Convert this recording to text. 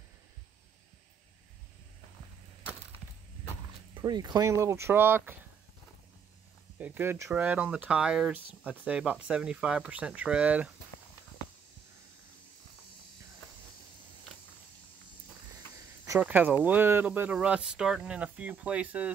Pretty clean little truck. Got good tread on the tires. I'd say about 75% tread. Truck has a little bit of rust starting in a few places.